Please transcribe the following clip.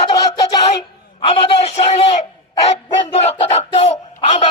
বাঁচতে চাই। আমাদের শরীরে এক বিন্দু রক্ত থাকতেও আমরা।